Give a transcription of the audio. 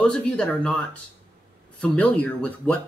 Those of you that are not familiar with what